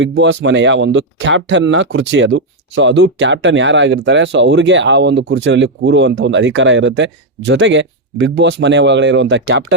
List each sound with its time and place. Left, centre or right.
0.0 s speech: right